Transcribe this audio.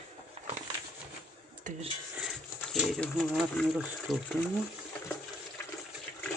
Теж його гарно розтопимо.